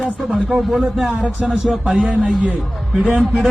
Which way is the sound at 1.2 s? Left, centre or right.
Right.